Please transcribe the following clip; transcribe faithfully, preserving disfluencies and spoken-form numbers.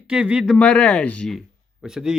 Від мережі. Ось дивіться.